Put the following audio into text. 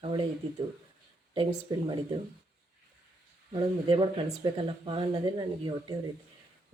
ಅವಳೇ ಇದ್ದಿದ್ದು, time spend ಮಾಡಿದ್ದು. ಅವಳನ್ನು ಮದುವೆ ಮಾಡಿ ಕಳಿಸ್ಬೇಕಲ್ಲಪ್ಪ ಅನ್ನೋದೇ ನನಗೆ ಹೊಟ್ಟೆ ಉರಿಯುತ್ತೆ.